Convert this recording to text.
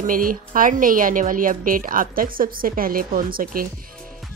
मेरी हर नई आने वाली अपडेट आप तक सबसे पहले पहुंच सके।